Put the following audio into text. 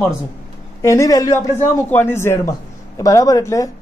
મળશે. એની વેલ્યુ આપણે શેમાં મૂકવાની? ઝેડમાં, બરાબર? એટલે.